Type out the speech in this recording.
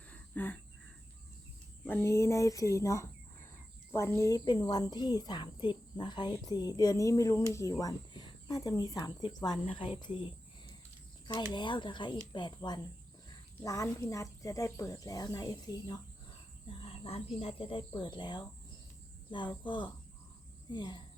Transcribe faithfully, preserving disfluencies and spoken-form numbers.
นะ วันนี้นะ FC เนาะ วันนี้เป็นวันที่ สามสิบ นะคะ FC เดือนนี้ไม่รู้มีกี่วัน น่าจะมี สามสิบ วันนะคะ FC ใกล้แล้วนะคะอีก แปด วัน ร้านพี่นัทจะได้เปิดแล้วนะ FC เนาะ นะคะร้านพี่นัทจะได้เปิดแล้ว เราก็ เนี่ย